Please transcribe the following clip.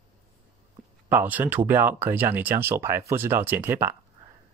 保存图标可以让你将手牌复制到剪贴板。